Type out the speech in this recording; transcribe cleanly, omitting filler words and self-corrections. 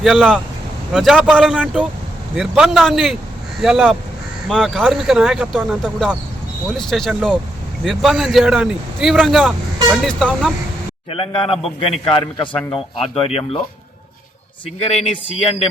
ఇలా ప్రజాపాలన అంటూ నిర్బంధాన్ని ఇలా మా కార్మిక నాయకత్వాన్ని అంతా కూడా పోలీస్ స్టేషన్లో నిర్బంధం చేయడాన్ని తీవ్రంగా ఖండిస్తూ ఉన్నాం. తెలంగాణ బొగ్గుగని కార్మిక సంఘం ఆధ్వర్యంలో సింగరేణి C&M.